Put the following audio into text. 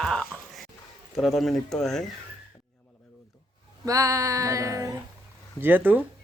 तर आता मी निघतो आहे. बाय. जिया, तू?